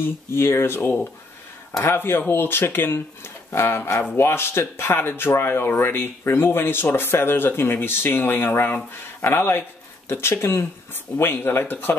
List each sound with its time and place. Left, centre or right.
0.0 s speech: left